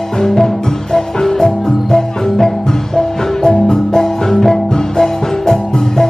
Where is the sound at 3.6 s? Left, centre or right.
Centre.